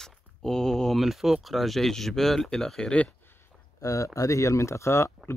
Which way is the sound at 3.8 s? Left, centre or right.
Left.